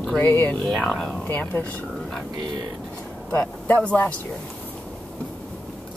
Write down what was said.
Gray and dampish. Not good. But that was last year.